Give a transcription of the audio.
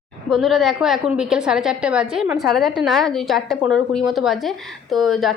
বন্ধুরা দেখো এখন বিকেল 4:30 বাজে, মানে 4:30 না, 4:15-20 মতো বাজে। তো।